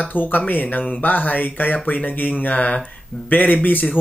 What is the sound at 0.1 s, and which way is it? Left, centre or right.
Speech, left.